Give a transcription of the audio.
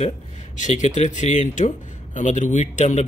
সেই ক্ষেত্রে 3 ইন্টু আমাদের উইথটা আমরা।